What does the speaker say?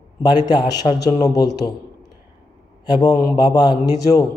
বাড়িতে আসার জন্য বলতো এবং বাবা নিজেও।